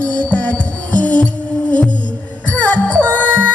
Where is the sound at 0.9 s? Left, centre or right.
Left.